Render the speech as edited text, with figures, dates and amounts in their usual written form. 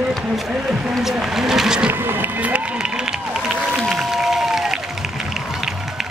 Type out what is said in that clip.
Von 1 Stunde 41 Minuten.